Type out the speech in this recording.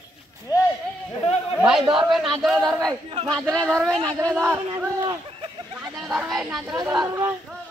ଭାଇ ଧର ବେ, ନାଚରେ ଧର ବେ, ନାଚରେ ଧର ବେ, ନାଚରେ ଧର। ନାଚରେ ଧର ବେ, ନାଚରେ ଧର।